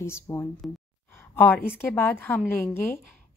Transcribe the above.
Teaspoon. और इसके बाद हम लेंगे।